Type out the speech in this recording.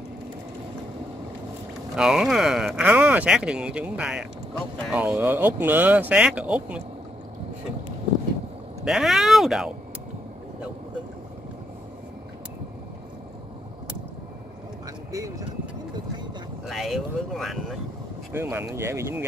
Đó, sát chừng chúng tay à. Ôi ôi, út nữa, sát rồi út nữa. Đau đầu. Lẹ nước nó mạnh. Nước mạnh dễ bị dính.